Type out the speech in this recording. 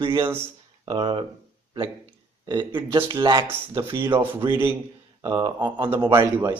It just lacks the feel of reading on the mobile device.